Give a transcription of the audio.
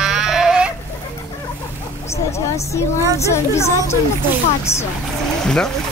Кстати, а sea lions обязательно купаться? Да.